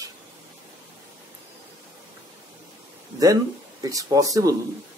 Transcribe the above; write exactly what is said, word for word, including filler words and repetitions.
Then it's possible.